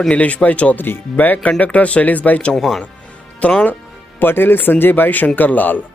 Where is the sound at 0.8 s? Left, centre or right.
Left.